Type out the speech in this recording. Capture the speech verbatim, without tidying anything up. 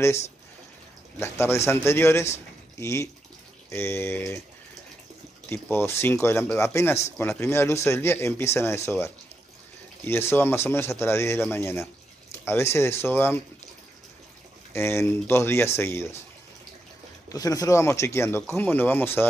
Las tardes anteriores y eh, tipo cinco de la apenas con las primeras luces del día empiezan a desovar. Y desovan más o menos hasta las diez de la mañana. A veces desovan en dos días seguidos. Entonces nosotros vamos chequeando. ¿Cómo nos vamos a dar?